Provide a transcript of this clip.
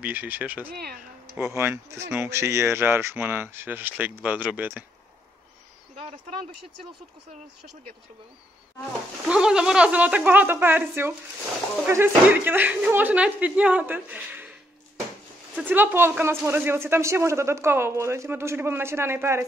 Більше ще щось. Ні, ну, Вогонь тиснув, ще є жар, що можна ще шашлик два зробити. Да, ресторан би ще цілу сутку шашлики тут робив. Мама заморозила так багато перців. Покажи скільки, не можу навіть підняти. Це ціла полка у нас морозилці, там ще може додатково будуть. Ми дуже любимо начинений перець.